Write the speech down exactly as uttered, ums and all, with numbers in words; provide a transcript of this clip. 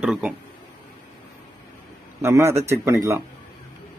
இருக்கும். நம்ம அதை செக் பண்ணிக்கலாம்.